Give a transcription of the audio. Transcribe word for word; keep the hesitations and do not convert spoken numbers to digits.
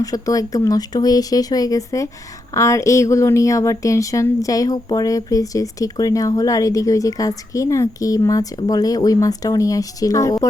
তো একদম নষ্ট হয়ে শেষ হয়ে গেছে। আর এইগুলো নিয়ে আবার টেনশন। যাই হোক, পরে ফ্রিজ ট্রিজ ঠিক করে নেওয়া হলো। আর এদিকে ওই যে কাচকি না কি মাছ বলে, ওই মাছটাও নিয়ে আসছিল।